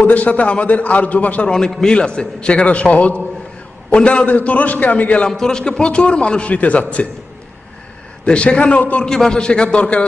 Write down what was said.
ওদের সাথে আমাদের আর্য ভাষার অনেক মিল আছে, শেখাটা সহজ। অন্যান্য দেশে, তুরস্কে আমি গেলাম, তুরস্কে প্রচুর মানুষ নিতে যাচ্ছে, সেখানেও তুর্কি ভাষা শেখার দরকার।